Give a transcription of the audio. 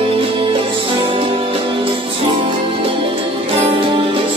(no speech)